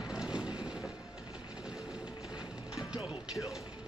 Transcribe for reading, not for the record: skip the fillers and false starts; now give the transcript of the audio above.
Double kill.